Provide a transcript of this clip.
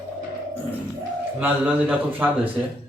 মাছ ভাজিটা খুব স্বাদ হয়েছে।